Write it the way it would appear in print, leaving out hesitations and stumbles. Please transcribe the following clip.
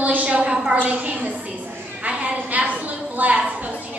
Really show how far they came this season. I had an absolute blast hosting.